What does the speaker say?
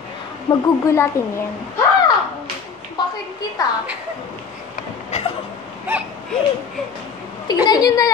Magugulatin yan. Ha! Bakit kita? Tignan nyo na.